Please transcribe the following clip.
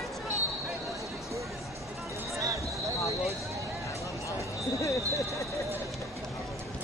Pablo's.